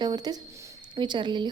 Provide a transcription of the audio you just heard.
त्यावरतीच विचारलेली.